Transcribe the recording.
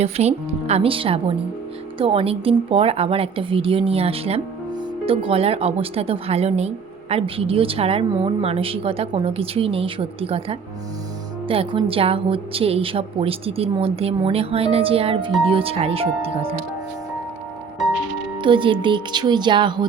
Hello friend, আমি শ্রাবণী। তো অনেক দিন পর আবার একটা ভিডিও নিয়ে আসলাম। তো গলার অবস্থা তো ভালো নেই, আর ভিডিও ছাড়ার মন মানসিকতা কোনো কিছুই নেই সত্যি কথা। তো এখন যা হচ্ছে এই সব পরিস্থিতির মধ্যে মনে হয় না যে আর ভিডিও ছাড়ি সত্যি কথা। তো যে দেখছোই যা।